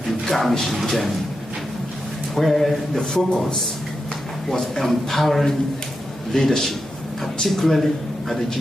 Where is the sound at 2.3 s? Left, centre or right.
Centre.